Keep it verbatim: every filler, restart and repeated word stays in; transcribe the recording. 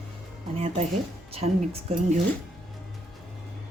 आणि आता हे छान मिक्स करून घेऊ.